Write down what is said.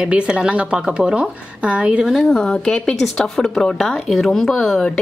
எப்படி செய்யலாம் தாங்க பார்க்க போகிறோம். இது வந்து கேபேஜ் ஸ்டஃப்டு புரோட்டா. இது ரொம்ப